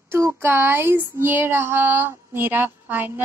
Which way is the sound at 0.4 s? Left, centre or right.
Right.